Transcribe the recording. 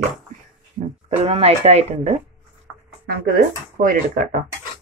അപ്പോൾ ഇത് നന്നായിട്ടായിട്ടുണ്ട്. നമുക്കിത് കോരിയെടുക്കാം കേട്ടോ.